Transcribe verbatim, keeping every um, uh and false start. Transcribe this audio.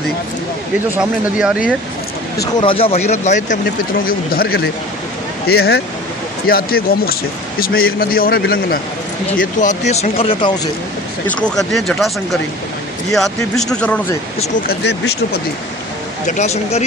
ये जो सामने नदी आ रही है, इसको राजा भगीरथ लाए थे अपने पितरों के उद्धार के लिए। ये है, ये आती है गौमुख से। इसमें एक नदी और है बिलंगना, ये तो आती है शंकर जटाओं से, इसको कहते हैं जटाशंकरी। ये आती है विष्णु चरण से, इसको कहते हैं विष्णुपति। जटाशंकरी।